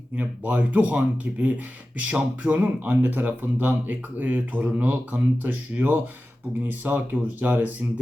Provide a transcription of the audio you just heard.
Yine Bayduhan gibi bir şampiyonun anne tarafından torunu kanını taşıyor. Bugün İshak Yavuz idaresinde.